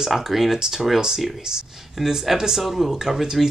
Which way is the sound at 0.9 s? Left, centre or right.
Centre.